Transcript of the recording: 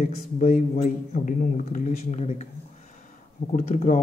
X by Y அப்படின்னு உங்களுக்கு relation கிடைக்கும். அப்போ கொடுத்துருக்குற.